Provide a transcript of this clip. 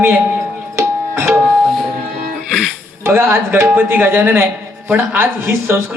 आहे. बघा, आज गणपती गजानन आहे, पण आज ही संस्कृती.